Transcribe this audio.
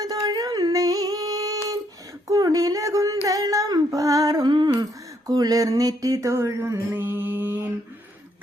തൊഴുന്നേൻ, കുടിലകുന്തളം പാറും കുളിർനെറ്റി തൊഴുന്നേൻ.